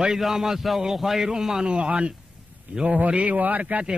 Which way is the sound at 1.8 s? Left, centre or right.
Right.